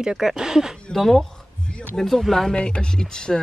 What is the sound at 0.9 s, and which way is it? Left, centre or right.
Speech, centre.